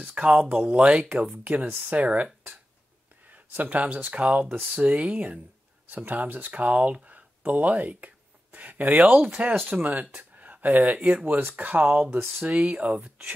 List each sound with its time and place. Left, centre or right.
0.1 s speech: right
3.3 s speech: right
7.1 s a sound: right
8.9 s speech: right